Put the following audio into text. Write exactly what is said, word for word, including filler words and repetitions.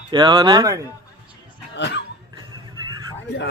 ఏమని?